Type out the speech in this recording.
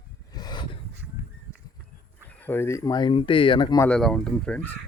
So ఇది మా ఇంటి వెనకమాల ఎలా ఉంటుంది ఫ్రెండ్స్.